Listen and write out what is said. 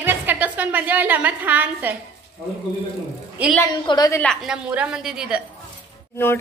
Egg rice ಕಟ್ಟಿಸ್ಕೊಂಡ್ ಬಂದೇವಲ್ಲ ಮತ್ ಹಾ ಅಂತ. ಇಲ್ಲ, ನಿನ್ ಕೊಡೋದಿಲ್ಲ, ನಮ್ಮ ಊರ ಮಂದಿದ್ ಇದು. ನೋಡ್ರಿ.